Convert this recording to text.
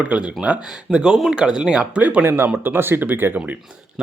College இருக்குன்னா, இந்த government காலேஜில் நீங்கள் அப்ளை பண்ணியிருந்தால் மட்டும்தான் சீட்டு போய் கேட்க முடியும்.